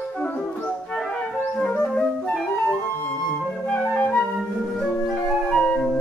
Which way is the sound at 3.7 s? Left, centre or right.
Left.